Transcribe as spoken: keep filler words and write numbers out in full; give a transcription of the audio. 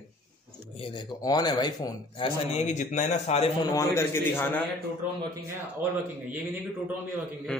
ये देखो ऑन है भाई फोन, ऐसा नहीं है कि जितना है ना सारे फोन ऑन करके दिखाना। टोट्रॉन वर्किंग है, ऑल वर्किंग है, ये भी नहीं कि टोट्रॉन भी वर्किंग है।